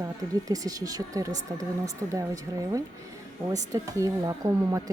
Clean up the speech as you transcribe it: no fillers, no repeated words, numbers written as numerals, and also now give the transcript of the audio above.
2499 гривень. Ось такі в лаковому матеріалі.